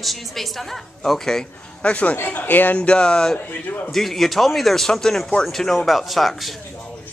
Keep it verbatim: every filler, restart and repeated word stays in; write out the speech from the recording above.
Shoes based on that. Okay, excellent. And uh, do you told me there's something important to know about socks.